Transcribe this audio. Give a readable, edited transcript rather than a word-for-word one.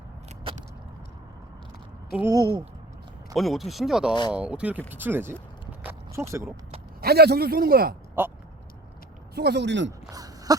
오. 아니, 어떻게 신기하다. 어떻게 이렇게 빛을 내지? 초록색으로? 아니야, 저기서 쏘는 거야. 아. 쏘가서 우리는.